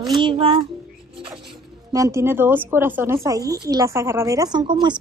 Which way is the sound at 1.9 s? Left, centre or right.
Centre.